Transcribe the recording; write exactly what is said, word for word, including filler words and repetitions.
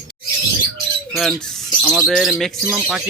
Friends, আমাদের maximum পাখি।